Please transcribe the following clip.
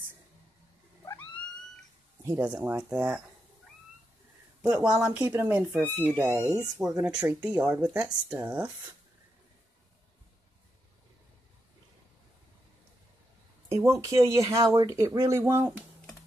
He doesn't like that. But while I'm keeping them in for a few days, we're going to treat the yard with that stuff. It won't kill you, Howard. It really won't.